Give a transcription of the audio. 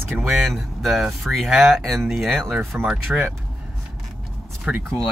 Can win the free hat and the antler from our trip. It's pretty cool.